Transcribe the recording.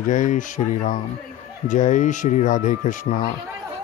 Jai Shri Ram, Jai Shri Radhe Krishna.